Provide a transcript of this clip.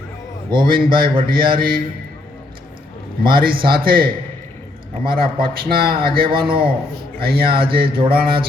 ગોવિંદભાઈ વઢિયારી, મારી સાથે અમારા પક્ષના આગેવાનો અહીંયા આજે જોડાણા છે.